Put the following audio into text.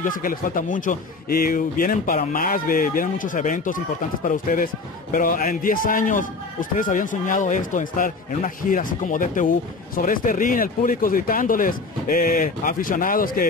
Yo sé que les falta mucho y vienen para más, vienen muchos eventos importantes para ustedes, pero en 10 años ustedes habían soñado esto, estar en una gira así como DTU, sobre este ring, el público gritándoles, aficionados que